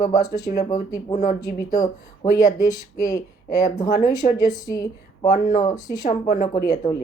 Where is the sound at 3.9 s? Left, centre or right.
Left.